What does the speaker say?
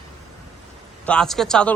তো আজকের চাদর।